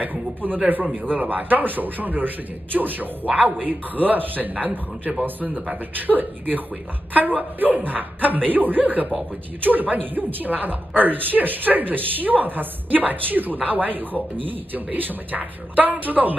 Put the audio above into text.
我不能再说名字了吧？张首晟这个事情，就是华为和沈南鹏这帮孙子把他彻底给毁了。他说用他，他没有任何保护机制，就是把你用尽拉倒，而且甚至希望他死。你把技术拿完以后，你已经没什么价值了。当知道。